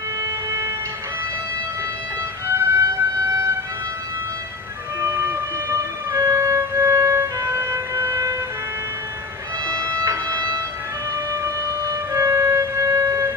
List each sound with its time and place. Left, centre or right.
0.2 s vehicle: right
2.4 s music: right
5.0 s music: right
9.7 s a sound: right
11.4 s wind instrument: right